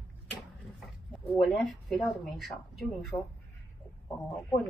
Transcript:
我连肥料都没上，就跟你说，过年。